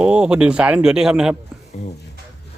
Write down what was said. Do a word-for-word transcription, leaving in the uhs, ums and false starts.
โอ้พอดึงสายน้ำหยดได้ครับนะครับ อืม